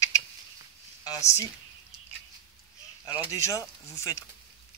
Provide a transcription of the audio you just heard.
Ah si. Alors déjà, vous faites.